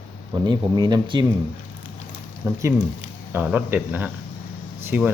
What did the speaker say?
วันนี้ผมมีน้ำจิ้ม รสเด็ดนะฮะ ชื่อว่า